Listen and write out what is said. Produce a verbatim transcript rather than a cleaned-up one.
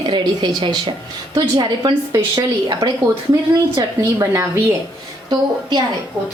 Ready થઈ જાય છે. તો જ્યારે પણ સ્પેશિયલી આપણે કોથમીરની ચટણી બનાવીએ તો ત્યારે.